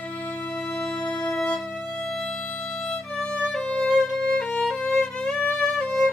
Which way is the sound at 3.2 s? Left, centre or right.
Centre.